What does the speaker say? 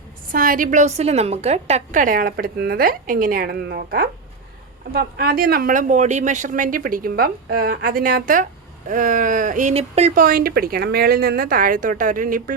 സാരി ബ്ലൗസിൽ നമുക്ക് ടക്ക് അടയാളപ്പെടുത്തുന്നത് എങ്ങനെയാണെന്ന് നോക്കാം. അപ്പം ആദ്യം നമ്മൾ ബോഡി മെഷർമെൻറ്റ് പിടിക്കുമ്പം അതിനകത്ത് ഈ നിപ്പിൾ പോയിന്റ് പിടിക്കണം. മേളിൽ നിന്ന് താഴത്തോട്ട് ഒരു നിപ്പിൾ.